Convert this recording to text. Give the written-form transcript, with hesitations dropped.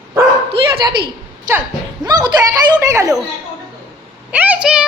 তুইও যাবি, চল। মা, ও তো একাই উঠে গেল। এই যে।